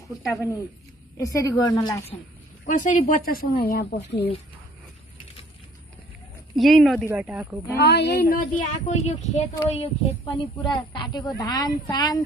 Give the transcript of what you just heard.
खुट्टा पनि यसरी गर्न लाग्छन्। कसरी बच्चासँग यहाँ बस्ने? यही नदीबाट आएको? यही नदी आएको। यो खेत हो, यो खेत पनि पुरा काटेको धान सान।